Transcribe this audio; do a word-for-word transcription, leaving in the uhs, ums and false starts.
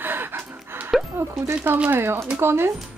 아, 구데타마예요. 이거는?